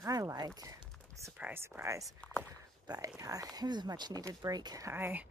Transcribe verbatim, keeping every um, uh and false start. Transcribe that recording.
I liked. Surprise, surprise. But uh, it was a much needed break. I